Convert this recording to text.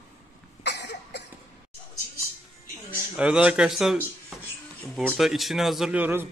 Evet arkadaşlar, burada içini hazırlıyoruz.